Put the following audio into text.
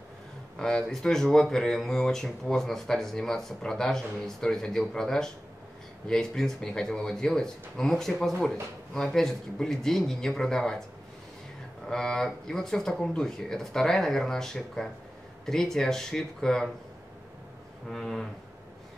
Из той же оперы мы очень поздно стали заниматься продажами и строить отдел продаж. Я из принципа не хотел его делать, но мог себе позволить. Но опять же таки, были деньги не продавать. И вот все в таком духе. Это вторая, наверное, ошибка. Третья ошибка.